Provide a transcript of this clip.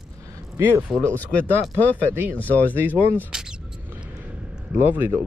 Beautiful little squid that, perfect eating size these ones. Lovely little